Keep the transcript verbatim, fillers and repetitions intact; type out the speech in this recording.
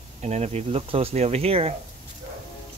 And then if you look closely over here,